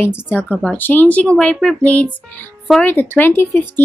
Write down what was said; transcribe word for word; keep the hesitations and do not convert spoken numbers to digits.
Going to talk about changing wiper blades for the twenty fifteen.